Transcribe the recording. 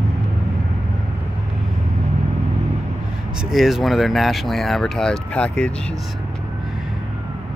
This is one of their nationally advertised packages.